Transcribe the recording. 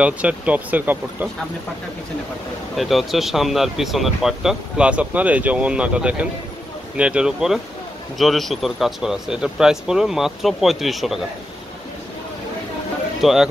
এটা হচ্ছে টপসের কাপড়টা, এটা হচ্ছে সামনে আর পিছনের পার্টটা, প্লাস আপনার এই যে ওড়নাটা দেখেন নেটের উপরে জরি সুতোর কাজ করা আছে। এটার প্রাইস পড়বে মাত্র 3500 টাকা। তো এখন।